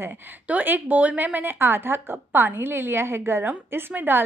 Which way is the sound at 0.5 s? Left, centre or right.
Right.